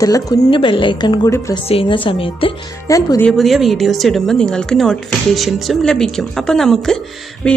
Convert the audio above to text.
കുഞ്ഞു ബെല്ലൈക്കൺ കൂടി പ്രസ് ചെയ്യുന്ന സമയത്ത് ഞാൻ പുതിയ പുതിയ വീഡിയോസ് ഇടുമ്പോൾ നിങ്ങൾക്ക് നോട്ടിഫിക്കേഷൻസും ലഭിക്കും. അപ്പോൾ നമുക്ക്